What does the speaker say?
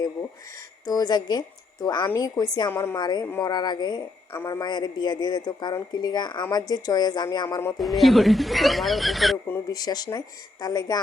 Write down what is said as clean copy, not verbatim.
তো যাকে তো আমি কইছি আমার মারে মরার আগে আমার মায়ের বিয়া দিয়ে যেত, কারণ কি লিগা আমার যে চয়েস আমি আমার মতোই লই, আমার উপরে কোনো বিশ্বাস নাই, তার লেগে।